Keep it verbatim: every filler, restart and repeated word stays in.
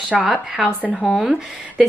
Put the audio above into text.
Shop, House and Home. This